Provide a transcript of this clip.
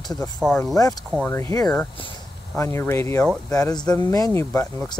To the far left corner here on your radio, that is the menu button. Looks